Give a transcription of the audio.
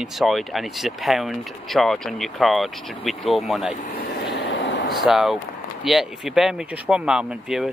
Inside, and it's a £1 charge on your card to withdraw money. So yeah, if you bear me just one moment, viewers.